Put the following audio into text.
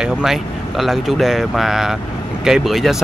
Hôm nay đó là cái chủ đề mà cây bưởi da.